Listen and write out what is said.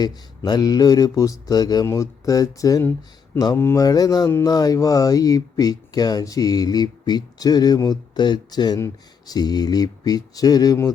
നല്ലൊരു പുസ്തകമുത്തച്ഛൻ, നമ്മളെ നന്നായി വായിപ്പിക്കാൻ ശീലിപ്പിച്ചൊരു മുത്തച്ഛൻ, ശീലിപ്പിച്ചൊരു.